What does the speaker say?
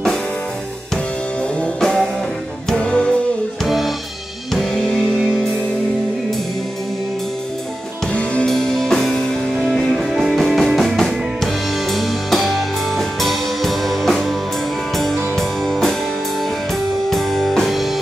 Nobody knows but me.